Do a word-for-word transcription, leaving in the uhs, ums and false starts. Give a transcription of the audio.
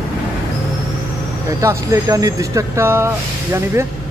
এটা আসলে এটা নির্দিষ্ট একটা ইয়া নিবে।